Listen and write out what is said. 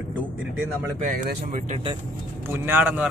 വിട്ടു. ഇരിട്ടി നമ്മളിപ്പോൾ ഏകദേശം വിട്ടിട്ട് പുന്നാടെന്ന്.